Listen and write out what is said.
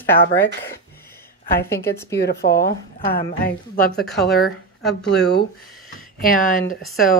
Fabric. I think it's beautiful. I love the color of blue. And so